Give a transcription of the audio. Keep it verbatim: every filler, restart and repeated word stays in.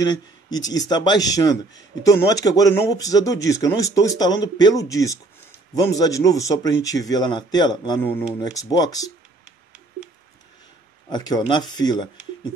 Né? E está baixando. Então note que agora eu não vou precisar do disco, eu não estou instalando pelo disco. Vamos lá de novo, só para a gente ver lá na tela, lá no, no, no Xbox. Aqui, ó, na fila.